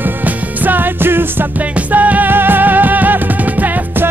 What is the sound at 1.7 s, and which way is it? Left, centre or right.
Music, right.